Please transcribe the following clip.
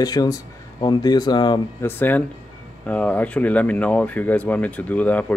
On this Ascend. Actually, let me know if you guys want me to do that for.